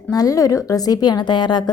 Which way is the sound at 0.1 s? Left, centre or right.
Left.